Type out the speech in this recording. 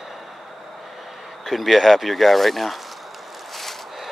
Couldn't be a happier guy right now.